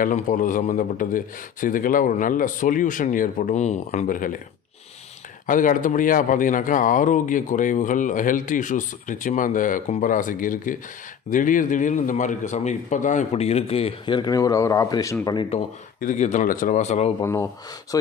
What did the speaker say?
ஏலம் போகிறது சம்மந்தப்பட்டது. ஸோ இதுக்கெல்லாம் ஒரு நல்ல சொல்யூஷன் ஏற்படும் அன்பர்களே. அதுக்கு அடுத்தபடியாக பார்த்தீங்கன்னாக்கா ஆரோக்கிய குறைவுகள், ஹெல்த் இஷ்யூஸ் நிச்சயமாக அந்த கும்பராசிக்கு இருக்குது. திடீர் திடீர்னு இந்த மாதிரி இருக்குது சமயம் இப்போ தான் இப்படி இருக்குது, ஏற்கனவே ஒரு ஆப்ரேஷன் பண்ணிட்டோம், இதுக்கு இத்தனை லட்ச ரூபா செலவு பண்ணோம். ஸோ